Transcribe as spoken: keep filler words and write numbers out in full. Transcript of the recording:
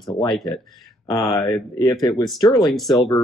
to like it. Uh, if it was sterling silver,